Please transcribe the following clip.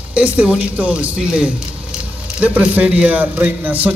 Este bonito desfile de Preferia Reina Xochitl.